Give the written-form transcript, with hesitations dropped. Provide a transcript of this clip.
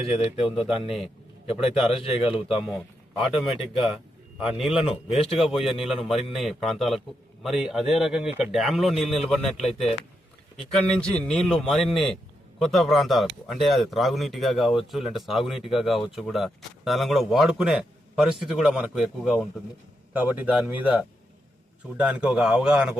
ఏదైతే ఉందో దాన్ని ఎప్పుడైతే అరెస్ట్ చేయగలుగుతామో ఆటోమేటిక్గా ఆ నీళ్లను, వేస్ట్గా పోయే నీళ్లను మరిన్ని ప్రాంతాలకు, మరి అదే రకంగా ఇక్కడ డ్యాంలో నీళ్లు నిలబడినట్లయితే ఇక్కడి నుంచి నీళ్లు మరిన్ని కొత్త ప్రాంతాలకు, అంటే అది త్రాగునీటిగా కావచ్చు, లేదంటే సాగునీటిగా కావచ్చు కూడా దానిని కూడా వాడుకునే పరిస్థితి కూడా మనకు ఎక్కువగా ఉంటుంది. కాబట్టి దాని మీద చూడ్డానికి ఒక అవగాహన.